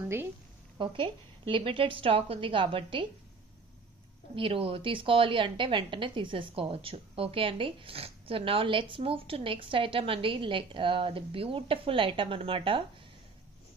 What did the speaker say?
ఉంది. Okay, limited stock ఉంది కాబట్టి మీరు తీసుకోవాలి అంటే వెంటనే తీసేసుకోవచ్చు. ఓకే అండి. So now let's move to next item అండి. The beautiful item అనమాట.